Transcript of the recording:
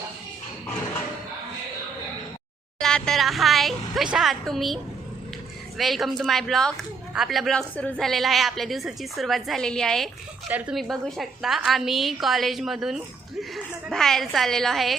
चला तर हाय, कशा आहात तुम्ही? Welcome to my blog. आपला ब्लॉग सुरू झालेला आहे, आपल्या दिवसाची सुरुवात झालेली आहे. तर तुम्ही बघू शकता, आम्ही कॉलेजमधून बाहेर चाललेलो आहे.